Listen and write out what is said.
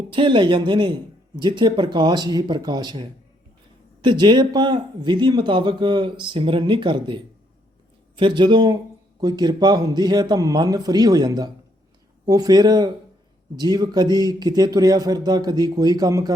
اوتھے لے جاندے نیں جتھے پرکاش ہی پرکاش ہے۔ تے جے آپاں ودھی مطابق سمرن نہیں کردے، فیر جدوں کوئی کرپا ہوندی ہے تاں من فری ہو جاندا۔ اوہ فیر جیو کدی کتے تریا پھردا، کدی کوئی کم۔